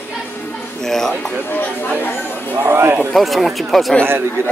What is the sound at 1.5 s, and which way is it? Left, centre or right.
Speech, left.